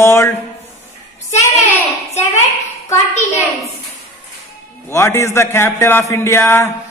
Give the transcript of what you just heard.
World? Seven continents. What is the capital of India?